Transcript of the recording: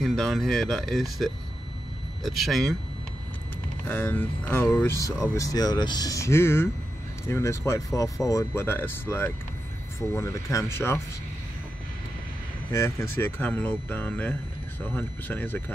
Down here, that is a chain, and ours obviously I would assume, even though it's quite far forward, but that is like for one of the camshafts. Here I can see a cam lobe down there, so 100% is a cam.